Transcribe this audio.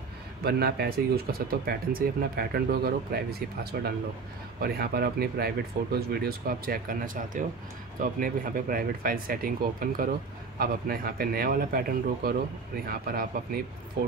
वरना आप ऐसे यूज़ कर सकते हो, पैटर्न से ही अपना पैटर्न ड्रॉ करो, privacy password unlock. और यहाँ पर अपनी private photos videos को आप चेक करना चाहते हो तो अपने यहाँ पे private file setting को ओपन करो, आप अपना यहाँ पे नया वाला पैटर्न ड्रॉ करो और यहाँ पर आप अपनी